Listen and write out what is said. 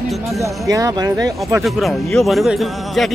त्यहाँ भनेको चाहिँ अपरिचित कुरा हो। यो भनेको एकदम एक्ज्याक्टली।